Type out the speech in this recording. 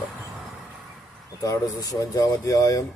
മത്തായിയുടെ സുവിശേഷം 5-ാം അധ്യായം.